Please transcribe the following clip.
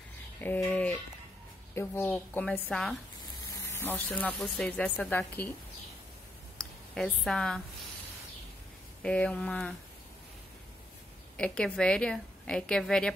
Eu vou começar mostrando a vocês essa daqui. Essa é uma Echeveria